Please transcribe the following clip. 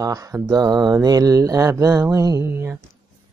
أحضان الأبوية.